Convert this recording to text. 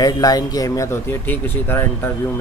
Headline की अहमियत होती है, ठीक इसी तरह इंटरव्यू।